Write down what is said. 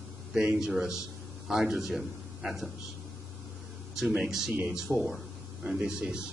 dangerous hydrogen atoms to make CH4. And this is